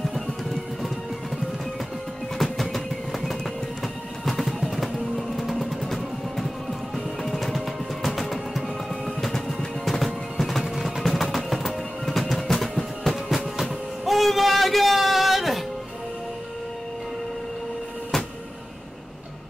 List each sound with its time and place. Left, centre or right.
0.1 s music: centre
2.3 s a sound: centre
3.8 s music: centre
13.1 s music: centre